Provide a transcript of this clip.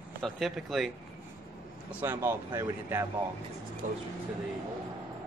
So typically, a slam ball player would hit that ball because it's closer to the hole.